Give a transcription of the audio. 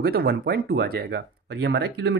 तो 1.2 आ जाएगा और ये हमारा किलोमीटर।